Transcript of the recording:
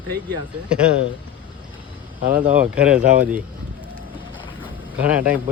થઈ ગયા છે. હાલો તો હવે ઘરે જવા દે, ઘણા ટાઈમ.